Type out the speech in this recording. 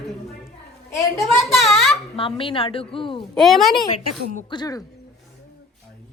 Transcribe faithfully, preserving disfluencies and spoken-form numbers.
ఏంటి? మమ్మీని అడుగు. ఏమని? పెట్టకు, ముక్కు చూడు.